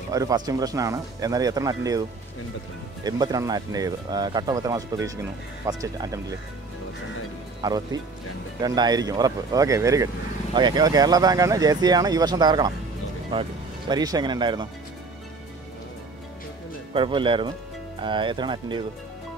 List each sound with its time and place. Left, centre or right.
0.1 s speech: centre
7.6 s speech: centre
16.9 s speech: right